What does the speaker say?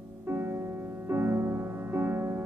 (no speech)